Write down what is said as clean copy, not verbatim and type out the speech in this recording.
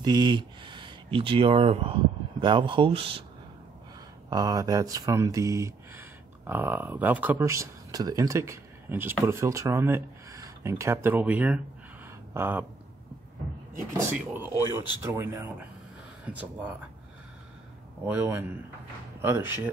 The EGR valve hose, that's from the valve covers to the intake, and just put a filter on it and capped it over here. You can see all the oil it's throwing out. It's a lot. Oil and other shit.